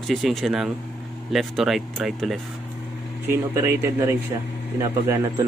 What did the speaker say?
Magsiswing siya ng left to right, right to left. Chain operated na rin siya. Pinapagana to.